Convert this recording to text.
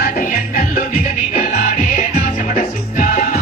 ఎండల్లో నిగనిగలాడే నా చెమట సుక్క.